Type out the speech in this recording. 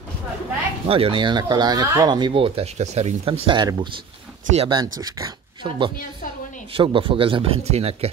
Nagyon élnek a lányok, valami volt este szerintem. Szerbusz. Szia, Bencuskám. Sokba fog ez a Bencének.